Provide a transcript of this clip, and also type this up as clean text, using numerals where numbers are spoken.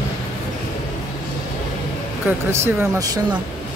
Какая красивая машина.